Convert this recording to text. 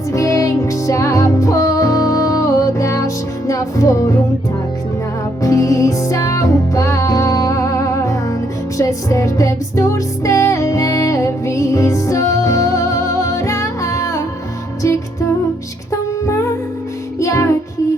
Większa podaż na forum, tak napisał pan. Przez stertę bzdur z telewizora, gdzie ktoś, kto ma jakiś.